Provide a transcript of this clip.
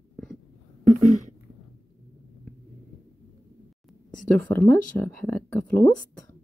نزيدو الفرماج بحال هكا في الوسط.